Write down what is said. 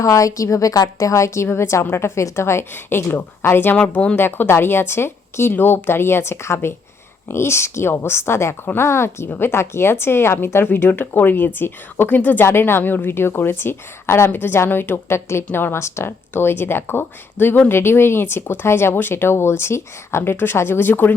হয়, কিভাবে কাটতে হয়, কিভাবে চামড়াটা ফেলতে হয় এগুলো। আর এই যে আমার বোন দেখো দাঁড়িয়ে আছে, কি লোভ, দাঁড়িয়ে আছে খাবে। ইস কি অবস্থা দেখো না, কিভাবে তাকিয়ে আছে। আমি তার ভিডিওটা করে নিয়েছি, ও কিন্তু জানে না আমি ওর ভিডিও করেছি। আর আমি তো জানোই টুকটাক ক্লিপ নেওয়ার মাস্টার। তো এই যে দেখো দুই বোন রেডি হয়ে নিয়েছি, কোথায় যাব সেটাও বলছি। আমরা একটু সাজুগুজু করে।